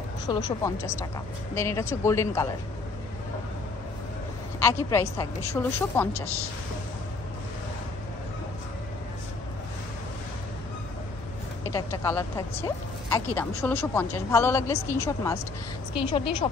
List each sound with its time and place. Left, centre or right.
0.3 s a woman's voice: centre
4.6 s a woman's voice: centre
11.7 s a woman's voice: centre